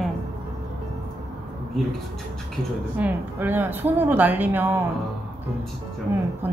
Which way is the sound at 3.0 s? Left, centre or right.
Centre.